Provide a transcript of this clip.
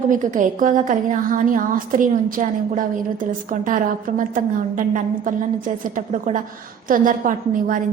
మీకు ఎక్కువగా కలిగిన హాని ఆ స్త్రీ నుంచే అని కూడా వీరు తెలుసుకుంటారు. అప్రమత్తంగా ఉండండి. అన్ని పనులను చేసేటప్పుడు కూడా తొందరపాటు నివారించండి.